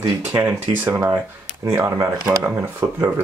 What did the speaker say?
The Canon T7i in the automatic mode. I'm going to flip it over.